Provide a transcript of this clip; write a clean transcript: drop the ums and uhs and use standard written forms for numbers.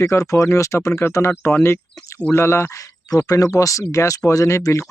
पिकावर फवारणी व्यवस्थापन करताना टॉनिक, उलाला, प्रोफेनोपॉस, गॅस पॉयझन हे बिलकुल.